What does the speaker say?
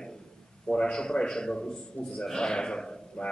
Forrásokra, és ebből 20 000 pályázat már.